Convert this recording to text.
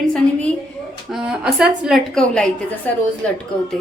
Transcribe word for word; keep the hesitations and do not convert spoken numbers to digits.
आणि मी असाच लटकवला इथे, जसा रोज लटकवते.